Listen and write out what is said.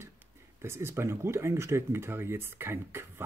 Das ist bei einer gut eingestellten Gitarre jetzt kein